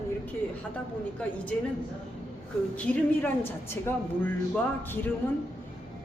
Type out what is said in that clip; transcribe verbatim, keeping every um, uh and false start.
이렇게 하다 보니까 이제는 그 기름이란 자체가 물과 기름은.